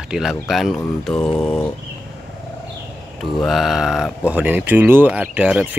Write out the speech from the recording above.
Dilakukan untuk dua pohon ini. Dulu ada red.